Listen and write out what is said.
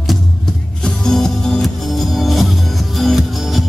(no speech)